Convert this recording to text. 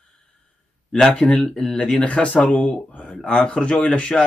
لكن الذين خسروا الآن خرجوا إلى الشارع.